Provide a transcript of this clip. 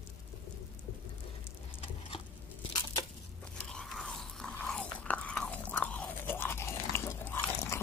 (no speech)